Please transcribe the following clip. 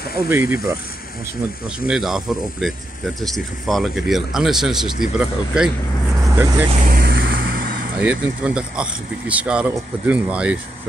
Veral by hierdie brug. Ons moet net daarvoor oplet. Dit is die gevaarlike deel. Andersins is die brug oukei, dink ek. Hy het in 2008 'n bietjie skade opgedoen waar hy